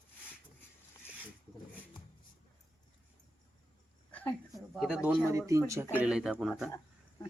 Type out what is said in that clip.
इथं दोन मध्ये तीन चहा केलेला आहे आपण आता.